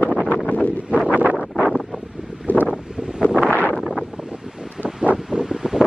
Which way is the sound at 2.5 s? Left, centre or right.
Left.